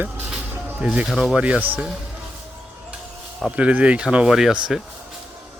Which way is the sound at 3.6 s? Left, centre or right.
Centre.